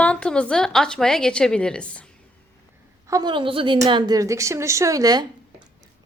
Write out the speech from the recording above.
Mantımızı açmaya geçebiliriz. Hamurumuzu dinlendirdik. Şimdi şöyle.